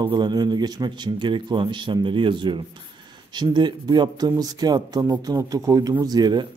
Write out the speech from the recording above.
Kavgaların önüne geçmek için gerekli olan işlemleri yazıyorum. Şimdi bu yaptığımız kağıtta nokta nokta koyduğumuz yere